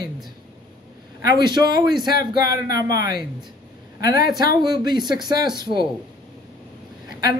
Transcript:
And we should always have God in our mind. And that's how we'll be successful. And